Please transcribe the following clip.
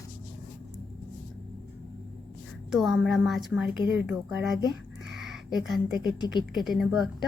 তো আমরা মাছ মার্কেটে ঢোকার আগে এখান থেকে টিকিট কেটে নেব একটা।